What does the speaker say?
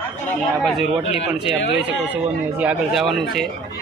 અને આ બાજુ રોટલી પણ છે, આપ જોઈ શકો છો. અને હજી આગળ જવાનું છે.